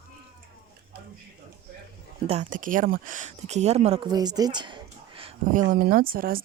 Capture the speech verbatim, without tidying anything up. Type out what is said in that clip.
Да, такий ярмарок, такий ярмарок виїздить у Віллу Міноццо раз.